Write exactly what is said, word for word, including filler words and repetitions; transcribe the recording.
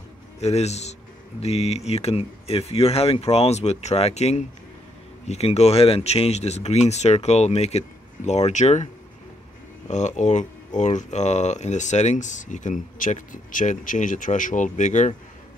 It is the, you can, if you're having problems with tracking, you can go ahead and change this green circle, make it larger, uh, or, or, uh, in the settings you can check, check change the threshold bigger.